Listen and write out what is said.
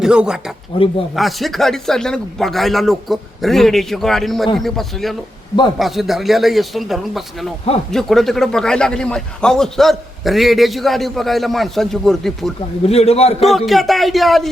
देवघाटात. अरे बाबा. अशी गाडी चालल्यानं बघायला लोक, रेड्याची गाडीमध्ये मी बसलेलो. अशी धरलेलं येसून धरून बसलेलो. जिकडं तिकडं बघायला लागली. अहो सर, रेड्याची गाडी बघायला माणसांची गर्दी फुल. काय रेड बार काय तुम्ही? डोक्यात आयडिया आली.